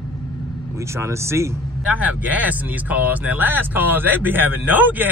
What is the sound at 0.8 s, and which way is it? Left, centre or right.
Speech, centre.